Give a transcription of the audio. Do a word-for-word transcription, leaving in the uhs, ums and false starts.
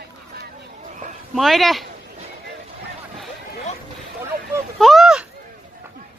เมยเด้ โอ้